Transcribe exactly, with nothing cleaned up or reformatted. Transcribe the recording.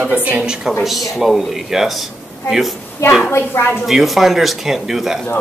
Have it change color slowly, yes? View, yeah, like gradually. Viewfinders can't do that. No.